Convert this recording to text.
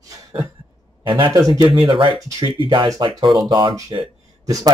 And that doesn't give me the right to treat you guys like total dog shit, despite